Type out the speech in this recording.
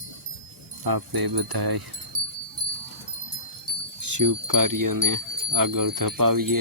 આપણે બધા શુભ કાર્યને આગળ ધપાવીએ.